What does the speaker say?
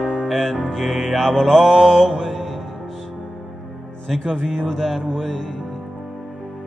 and gay. I will always think of you that way.